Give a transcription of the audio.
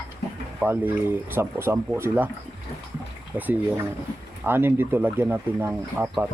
Bali, 10-10 sila. Kasi yung anim dito lagyan natin ng apat.